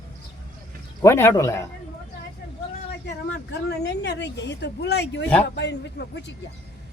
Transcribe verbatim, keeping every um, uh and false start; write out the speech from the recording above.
કોઈને હાટો લાયા? મોટા હશે ને બોલાવા ત્યારે અમારા ઘરના નેન્યા રહી ગયા, એ તો ભૂલાઈ ગયો. હે? વચમાં બાઈને વચમાં ઘૂસી ગયા.